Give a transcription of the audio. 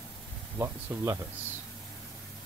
Lots of lettuce.